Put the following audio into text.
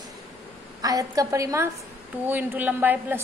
आयत का परिमाप 2 इंटू लंबाई प्लस।